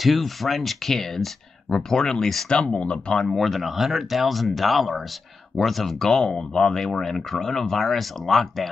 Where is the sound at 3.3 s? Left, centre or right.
Centre.